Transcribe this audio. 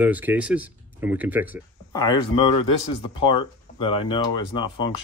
Those cases, and we can fix it. All right, here's the motor. This is the part that I know is not functioning.